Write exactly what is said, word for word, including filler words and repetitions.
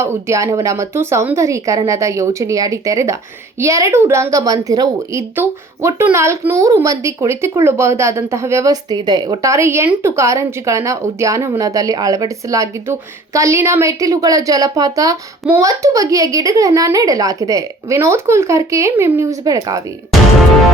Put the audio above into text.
ಉದ್ಯಾನವನ ಮತ್ತು ಸೌಂದರ್ಯೀಕರಣದ ಯೋಜನೆಯಡಿ ತೆರೆದ ಎರಡು ರಂಗಮಂದಿರವು ಇದ್ದು, ಒಟ್ಟು ನಾಲ್ಕುನೂರು ಮಂದಿ ಕುಳಿತುಕೊಳ್ಳಬಹುದಾದಂತಹ ವ್ಯವಸ್ಥೆ ಇದೆ. ಒಟ್ಟಾರೆ ಎಂಟು ಕಾರಂಜಿಗಳನ್ನು ಉದ್ಯಾನವನದಲ್ಲಿ ಅಳವಡಿಸಲಾಗಿದ್ದು, ಕಲ್ಲಿನ ಮೆಟ್ಟಿಲುಗಳ ಜಲಪಾತ, ಮೂವತ್ತು ಬಗೆಯ ಗಿಡಗಳನ್ನು ನೆಡಲಾಗಿದೆ. Vinod Kulkarni, KMM news, Belagavi.